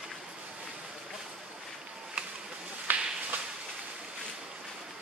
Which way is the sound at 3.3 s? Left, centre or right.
Right.